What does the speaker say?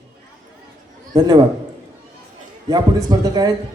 धन्यवाद. यापुढील स्पर्धक आहेत.